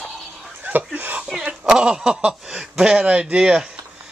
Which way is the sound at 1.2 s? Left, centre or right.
Centre.